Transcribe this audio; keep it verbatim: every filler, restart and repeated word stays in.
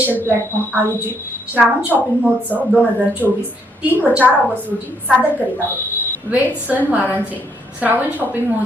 Platform आयोजित Shravan shopping महोत्सव दोन हजार चोवीस तीन व चार ऑगस्ट रोजी सादर करीत आहोत. वेद सणवारांचे श्रावण शॉपिंग महोत्सव.